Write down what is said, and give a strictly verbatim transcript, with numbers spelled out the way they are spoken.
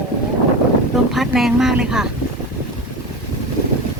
ลมพัดแรงมากเลยค่ะ